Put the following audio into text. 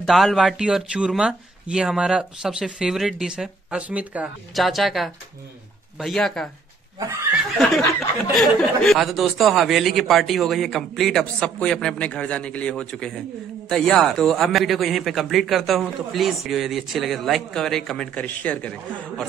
दाल बाटी और चूरमा ये हमारा सबसे फेवरेट डिश है। अस्मित का, चाचा का, भैया का। हाँ तो दोस्तों हवेली की पार्टी हो गई है कंप्लीट। अब सबको अपने अपने घर जाने के लिए हो चुके हैं तैयार। तो अब मैं वीडियो को यहीं पे कंप्लीट करता हूँ। तो प्लीज वीडियो यदि अच्छी लगे तो लाइक करें, कमेंट करें, शेयर करें और।